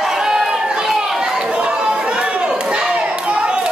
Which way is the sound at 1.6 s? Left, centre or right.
Centre.